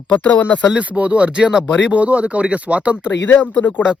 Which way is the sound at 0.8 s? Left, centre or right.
Right.